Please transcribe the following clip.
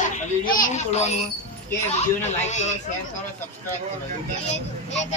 આ વિડીયોમાં શું બોલવાનું કે વિડીયોને લાઈક કરો, શેર કરો, સબસ્ક્રાઇબ કરો.